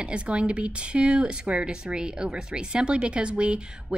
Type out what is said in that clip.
Is going to be 2 square root of 3 over 3, simply because we